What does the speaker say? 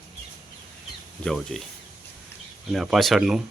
જવું જોઈએ. અને આ પાછળનું.